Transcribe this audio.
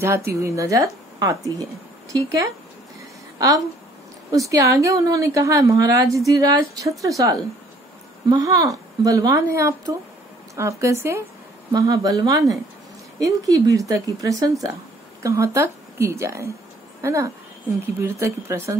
जाती हुई नजर आती है। ठीक है, अब उसके आगे उन्होंने कहा महाराज धीराज छत्रसाल महाबलवान है आप तो, आप कैसे महाबलवान हैं, इनकी वीरता की प्रशंसा कहाँ तक की जाए, है ना, इनकी वीरता की प्रशंसा।